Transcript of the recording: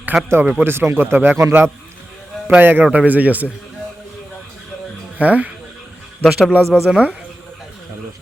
খাটতে হবে, পরিশ্রম করতে হবে। এখন রাত প্রায় 11টা বেজে গেছে। হ্যাঁ, 10টা প্লাস বাজে না?